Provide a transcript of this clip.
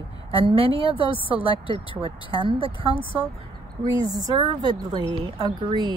And many of those selected to attend the council reservedly agree.